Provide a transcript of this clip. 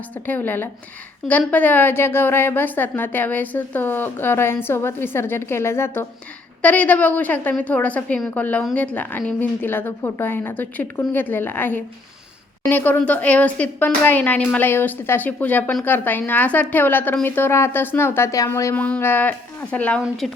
मस्त ठेवलेला. गणपती ज्या गौराया बसतात ना, त्यावेळेस तो गौरायांसोबत विसर्जन केला जातो. तर इथं बघू शकता, मी थोडासा फेविकॉल लावून घेतला आणि भिंतीला तो फोटो आहे ना, तो चिटकून घेतलेला आहे, जेणेकरून तो व्यवस्थित पण राहीन आणि मला व्यवस्थित अशी पूजा पण करता येईन. असा ठेवला तर मी तो राहतच नव्हता, त्यामुळे मग असं लावून चिटकून.